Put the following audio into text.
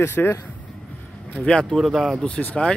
Descer, viatura dos fiscais.